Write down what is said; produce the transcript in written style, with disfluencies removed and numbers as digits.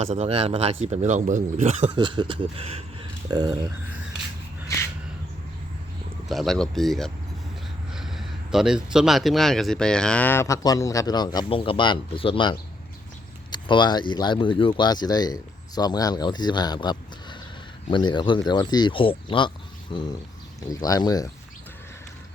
สำนักงานมาถ่ายคลิปให้พี่น้องเบิ่งพี่น้อง เออ จากนักดนตรีครับ ตอนนี้ส่วนมากทีมงานก็สิไปหาพักผ่อนครับพี่น้องกลับบ้านเป็นส่วนมาก เพราะว่าอีกหลายมืออยู่กว่าสิได้ซ้อมงานกับวันที่15ครับ มื้อนี้ก็เพิ่งแต่วันที่6เนาะ อีกหลายมื้อ